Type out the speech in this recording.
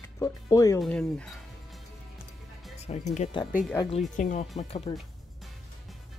Put oil in so I can get that big ugly thing off my cupboard.